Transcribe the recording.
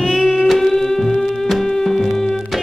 (no speech)